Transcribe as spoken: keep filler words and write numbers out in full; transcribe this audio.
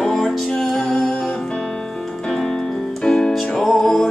Georgia, Georgia.